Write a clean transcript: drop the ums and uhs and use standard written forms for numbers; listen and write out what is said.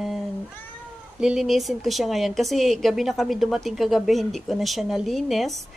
Lilinisin ko siya ngayon kasi gabi na kami dumating kagabi, hindi ko na siya nalinis.